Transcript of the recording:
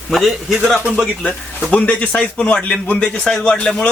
म्हणजे हे जर आपण बघितलं तर बुंद्याची साईज पण वाढली आणि बुंद्याची साईज वाढल्यामुळं.